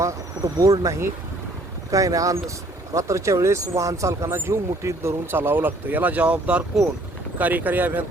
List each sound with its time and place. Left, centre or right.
0.4 s speech: right